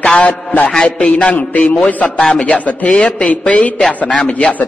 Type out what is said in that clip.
កើតដោយហេតុពីរហ្នឹង ទី1 សត្តាមយសទ្ធា ទី2 ទស្សនាមយស